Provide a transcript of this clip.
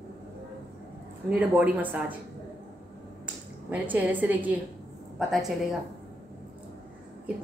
Need a body massage. मेरे चेहरे से देखिए, पता चलेगा।